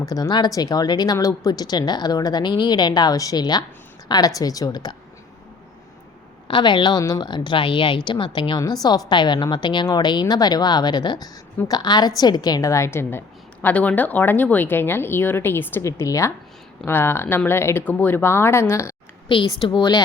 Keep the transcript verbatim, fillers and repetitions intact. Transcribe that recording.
നമുക്കിതൊന്ന് അടച്ച് വയ്ക്കാം. ഓൾറെഡി നമ്മൾ ഉപ്പ് ഇട്ടിട്ടുണ്ട്, അതുകൊണ്ട് തന്നെ ഇനി ഇടേണ്ട ആവശ്യമില്ല. അടച്ച് വെച്ച് കൊടുക്കാം. ആ വെള്ളം ഒന്ന് ഡ്രൈ ആയിട്ട് മത്തങ്ങ ഒന്ന് സോഫ്റ്റായി വരണം. മത്തങ്ങ അങ്ങ് ഉടയുന്ന പരുവമാവരുത്, നമുക്ക് അരച്ചെടുക്കേണ്ടതായിട്ടുണ്ട്. അതുകൊണ്ട് ഉടഞ്ഞു പോയി കഴിഞ്ഞാൽ ഈ ഒരു ടേസ്റ്റ് കിട്ടില്ല. നമ്മൾ എടുക്കുമ്പോൾ ഒരുപാടങ്ങ് പേസ്റ്റ് പോലെ.